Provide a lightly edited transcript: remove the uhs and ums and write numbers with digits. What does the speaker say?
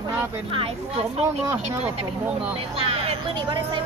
หน้าเป็นสวมม่วงเนาะหน้าแบบสวมม่วงเนาะ เป็นมือนี้ว่าได้ใส่